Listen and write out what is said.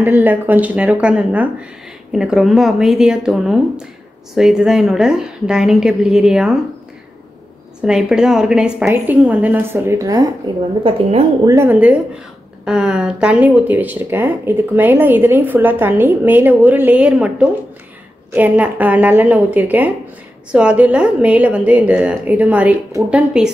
ஹேண்டிலில் கொஞ்சம் நேரம் உட்காந்துருந்தா எனக்கு ரொம்ப அமைதியாக தோணும். ஸோ இதுதான் என்னோடய dining table area. So நான் இப்படி தான் ஆர்கனைஸ் லைட்டிங் வந்து நான் சொல்லிடுறேன். இது வந்து பார்த்திங்கன்னா உள்ளே வந்து தண்ணி ஊற்றி வச்சுருக்கேன். இதுக்கு மேலே இதுலேயும் ஃபுல்லாக தண்ணி, மேலே ஒரு லேயர் மட்டும் எண்ணெய் நல்லெண்ணெய் ஊற்றிருக்கேன். ஸோ அதில் மேலே வந்து இந்த இது மாதிரி உட்டன் பீஸ்.